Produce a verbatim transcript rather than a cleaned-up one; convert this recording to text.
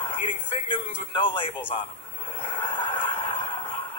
Eating Fig Newtons with no labels on them.